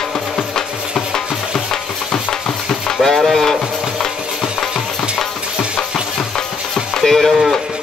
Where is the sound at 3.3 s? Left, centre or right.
Centre.